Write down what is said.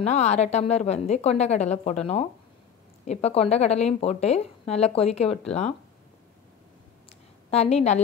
அரை டம்ளர் வந்து கொண்டக்கடலை போடணும். இப்போ கொண்டக்கடலையும் போட்டு நல்லா கொதிக்க விடலாம். தண்ணி நல்லா.